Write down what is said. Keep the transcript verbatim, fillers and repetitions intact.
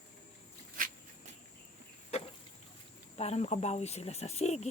Para makabawi sila sa sige.